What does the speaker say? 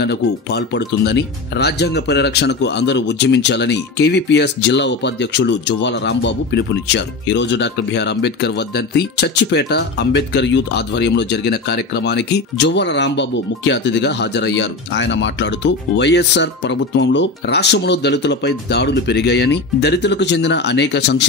పాల్పడుతుందని, రాజ్యాంగ పరిరక్షణకు అందరూ ఉద్యమించాలని కేవీపీఎస్ జిల్లా ఉపాధ్యక్షులు జువ్వాల రాంబాబు పిలుపునిచ్చారు. ఈ రోజు డాక్టర్ బిఆర్ అంబేద్కర్ వర్ధంతి చచ్చిపేట అంబేద్కర్ యూత్ ఆధ్వర్యంలో జరిగిన కార్యక్రమానికి జువ్వాల రాంబాబు ముఖ్య అతిథిగా హాజరయ్యారు. ఆయన మాట్లాడుతూ వైఎస్ఆర్ ప్రభుత్వంలో రాష్ట్రంలో దళితులపై దాడులు పెరిగాయని, దళితులకు చెందిన అనేక సంక్షేమ